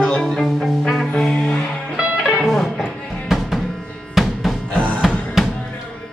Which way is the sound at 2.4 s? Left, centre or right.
Centre.